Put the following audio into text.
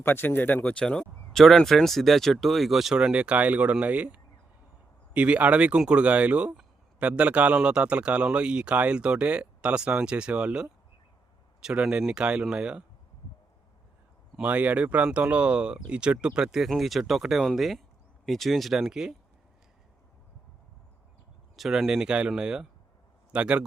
పరిచయం చేయడానికి వచ్చాను. చూడండి ఫ్రెండ్స్, ఇదే చెట్టు. ఇగో చూడండి, కాయలు కూడా ఉన్నాయి. ఇవి అడవి కుంకుడు కాయలు. పెద్దల కాలంలో, తాతల కాలంలో ఈ కాయలతోటే తలస్నానం చేసేవాళ్ళు. చూడండి ఎన్ని కాయలు ఉన్నాయో. మా ఈ అడవి ప్రాంతంలో ఈ చెట్టు ప్రత్యేకంగా ఈ చెట్టు ఒకటే ఉంది మీకు చూపించడానికి. చూడండి ఎన్ని కాయలు ఉన్నాయో దగ్గర.